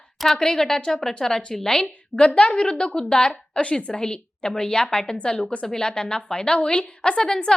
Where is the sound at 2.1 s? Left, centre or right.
Left.